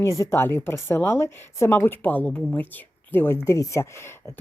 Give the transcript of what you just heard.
Мені з Італії присилали. Це, мабуть, палубу мить. Туди ось дивіться.